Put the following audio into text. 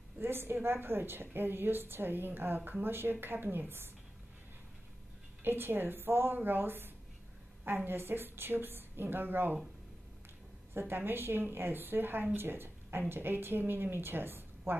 This evaporator is used in a commercial cabinets. It is 4 rows and 6 tubes in a row. The dimension is 380 millimeters wide.